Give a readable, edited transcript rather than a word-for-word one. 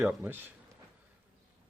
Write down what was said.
Yapmış.